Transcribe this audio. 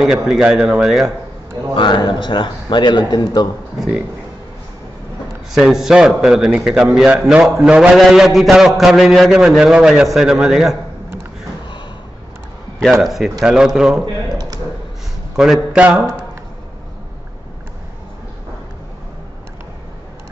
Que explicar, ella no va a llegar. Ah, no pasa nada. María lo entiende todo. Sí. Sensor, pero tenéis que cambiar. No, no vayáis a quitar los cables ni nada, que mañana lo vais a hacer nada más llegar. Y ahora, si está el otro conectado.